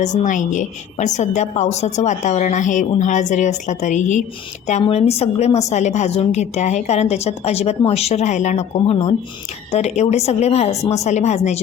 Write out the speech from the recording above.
नाही आहे, पण सध्या पावसाचं वातावरण आहे, उन्हाळा जरी असला तरीही. त्यामुळे मी सगळे मसाले भाजून घेते आहे, कारण त्याच्यात अजिबात मॉइश्चर राहायला नको म्हणून. तर एवढे सगळे मसाले भाजण्याची.